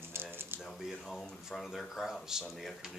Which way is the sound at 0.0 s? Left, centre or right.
Right.